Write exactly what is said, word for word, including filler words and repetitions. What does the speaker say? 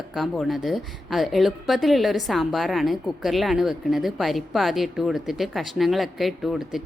വെക്കാൻ പോണത്. എളുപ്പത്തിലുള്ളൊരു സാമ്പാറാണ്. കുക്കറിലാണ് വെക്കുന്നത്. പരിപ്പ് ആദ്യം ഇട്ട് കൊടുത്തിട്ട് കഷ്ണങ്ങളൊക്കെ ഇട്ട് കൊടുത്തിട്ട്.